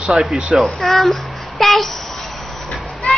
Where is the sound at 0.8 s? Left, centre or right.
Centre.